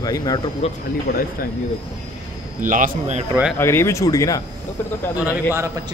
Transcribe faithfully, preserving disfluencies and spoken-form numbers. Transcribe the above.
भाई मेट्रो पूरा खाली पड़ा है इस टाइम, ये देखो लास्ट में मेट्रो है, अगर ये भी छूट गई ना तो फिर तो पैदल जाएंगे। और अभी बारह पच्चीस।